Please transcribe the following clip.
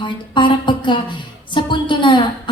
Heart para pagka sa punto na.